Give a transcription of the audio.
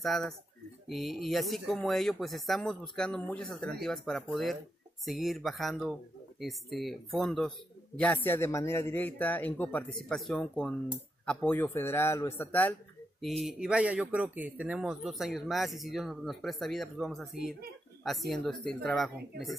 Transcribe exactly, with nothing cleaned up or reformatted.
Y, y así como ello, pues estamos buscando muchas alternativas para poder seguir bajando este, fondos, ya sea de manera directa, en coparticipación con apoyo federal o estatal. Y, y vaya, yo creo que tenemos dos años más y si Dios nos, nos presta vida, pues vamos a seguir haciendo este, el trabajo necesario.